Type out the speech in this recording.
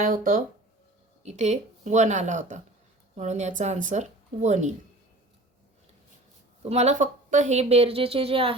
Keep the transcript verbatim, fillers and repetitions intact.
होतं इथे? वन आला होता, म्हणून याचा आन्सर वन येईल. तुम्हाला फक्त हे बेरजेचे जे आहे.